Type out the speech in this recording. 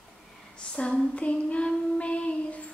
Something I made.